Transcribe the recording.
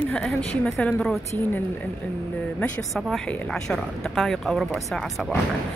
أهم شيء مثلا روتين المشي الصباحي، ال10 دقائق أو ربع ساعة صباحا.